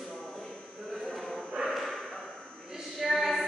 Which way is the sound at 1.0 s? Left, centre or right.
Centre.